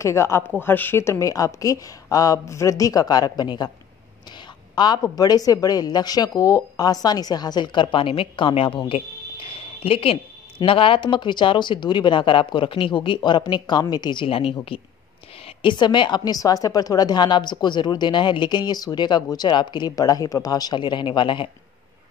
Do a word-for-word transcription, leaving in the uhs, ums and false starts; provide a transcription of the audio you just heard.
आपको हर क्षेत्र में आपकी वृद्धि का कारक बनेगा। आप बड़े से बड़े लक्ष्य को आसानी से हासिल कर पाने में कामयाब होंगे, लेकिन नकारात्मक विचारों से दूरी बनाकर आपको रखनी होगी और अपने काम में तेजी लानी होगी। इस समय अपने स्वास्थ्य पर थोड़ा ध्यान आपको जरूर देना है, लेकिन ये सूर्य का गोचर आपके लिए बड़ा ही प्रभावशाली रहने वाला है।